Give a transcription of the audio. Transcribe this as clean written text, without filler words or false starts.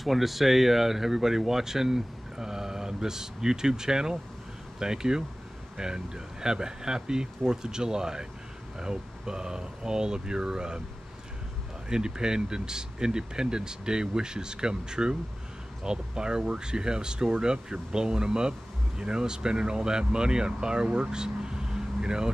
Just wanted to say, everybody watching this YouTube channel, thank you, and have a happy 4th of July. I hope all of your Independence Day wishes come true. All the fireworks you have stored up, you're blowing them up, you know, spending all that money on fireworks, you know.